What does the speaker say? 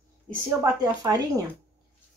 E se eu bater a farinha,